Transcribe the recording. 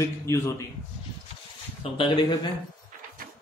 Use होती है। तो हम करके देख लेते हैं।